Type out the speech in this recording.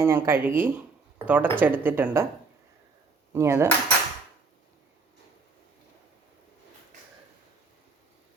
ഞാൻ കഴുകി തുടച്ചെടുത്തിട്ടുണ്ട്. ഇനി അത്.